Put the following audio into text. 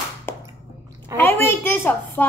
I rate this a 5.